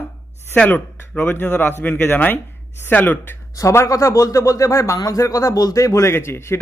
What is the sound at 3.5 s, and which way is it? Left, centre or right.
A man's voice, left.